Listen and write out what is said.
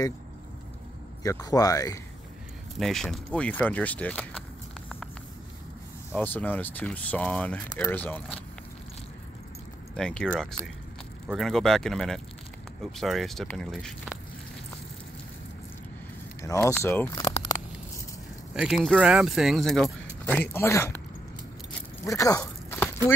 Yavapai Nation. Oh, you found your stick. Also known as Tucson, Arizona. Thank you, Roxy. We're going to go back in a minute. Oops, sorry, I stepped on your leash. And also, I can grab things and go, ready? Oh my God. Where'd it go? Where'd